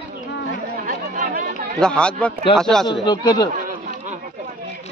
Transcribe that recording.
तुझा हात बघ, असू दे, असू दे.